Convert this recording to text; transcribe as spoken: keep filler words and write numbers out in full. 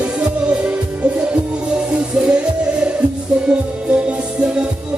O que pudo suceder justo cuando más te amaba.